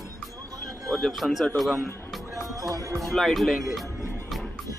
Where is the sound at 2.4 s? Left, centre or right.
Right.